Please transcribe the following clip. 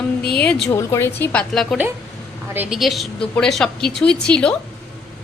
দিয়ে ঝোল করেছি পাতলা করে। আর এদিকে দুপুরে সব কিছুই ছিল।